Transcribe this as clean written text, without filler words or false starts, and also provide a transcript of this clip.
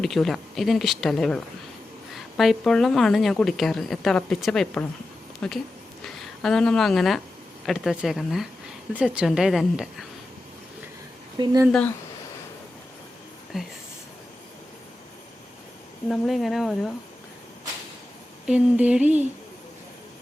കുടിക്കൂല, ഇതെനിക്കിഷ്ടമല്ല ഈ വെള്ളം. പൈപ്പ് വെള്ളമാണ് ഞാൻ കുടിക്കാറ്, തിളപ്പിച്ച പൈപ്പ് വെള്ളം. ഓക്കെ, അതാണ് നമ്മൾ അങ്ങനെ എടുത്ത് വച്ചേക്കുന്നത്. ഇത് ചച്ചുവിന്റെ, ഇതെന്റെ. പിന്നെന്താ ഗൈസ്, നമ്മളിങ്ങനെ ഓരോ എന്തേടി.